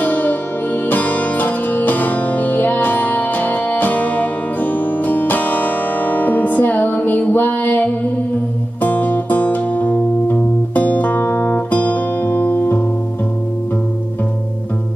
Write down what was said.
Look me in the eye and tell me why.